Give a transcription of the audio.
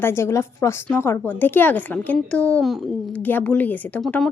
যেগুলো প্রশ্ন করব দেখিয়া গেছিলাম, কিন্তু গিয়া ভুলে গেছি। তো মোটামুটি।